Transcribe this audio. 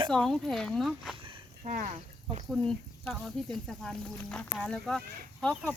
สองแผงเนาะ ค่ะ ขอบคุณป้าออที่เป็นสะพานบุญนะคะ แล้วก็ขอขอบ